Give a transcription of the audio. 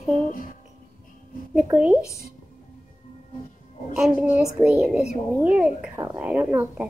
Pink licorice and banana split in this weird color. I don't know if that's